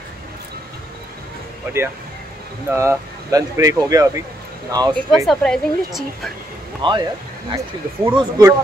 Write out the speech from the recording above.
But yeah, lunch break हो गया अभी. Now it was surprisingly cheap. हाँ यार, actually the food was good.